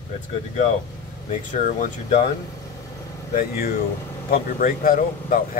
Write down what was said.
It's good to go. Make sure once you're done that you pump your brake pedal about